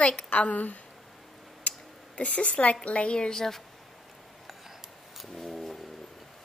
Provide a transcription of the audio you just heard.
This is like layers of. Ooh.